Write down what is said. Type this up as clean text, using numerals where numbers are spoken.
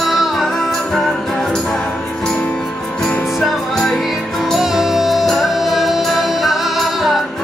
La, la, la, la. So I hit the wall.